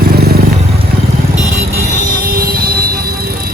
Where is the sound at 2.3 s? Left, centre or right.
Right.